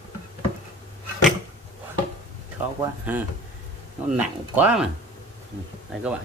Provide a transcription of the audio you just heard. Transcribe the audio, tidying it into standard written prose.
Khó quá ha, nó nặng quá mà. Đây các bạn.